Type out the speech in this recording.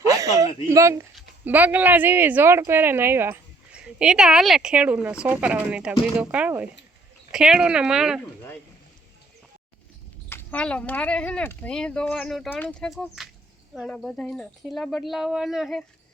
બગલા જેવી જોડ પહેરે ને આવ્યા. એ તો હાલે ખેડૂના છોકરાઓની તો બીજો કાં હોય, ખેડૂના માણસ. હાલો, મારે હે ને ભીં દોવાનું ટાણું થયું અને બધાયના ખીલા બદલાવવાના હે.